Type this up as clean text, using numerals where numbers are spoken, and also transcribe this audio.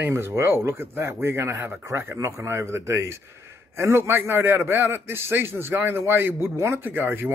Team as well. Look at that. We're going to have a crack at knocking over the D's. And look, make no doubt about it, this season's going the way you would want it to go if you